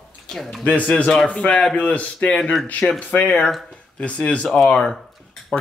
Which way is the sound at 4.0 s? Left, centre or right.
Left.